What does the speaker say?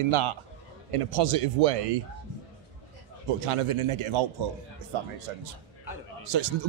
That in a positive way, but kind of in a negative output, if that makes sense. So it's